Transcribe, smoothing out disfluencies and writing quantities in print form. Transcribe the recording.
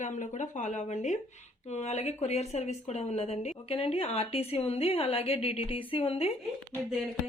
కూడా ఫాలో అవ్వండి. అలాగే కొరియర్ సర్వీస్ కూడా ఉన్నదండి. ఓకేనండి. ఆర్టీసీ ఉంది, అలాగే డిటిడిసి ఉంది. మీరు దేనికైనా.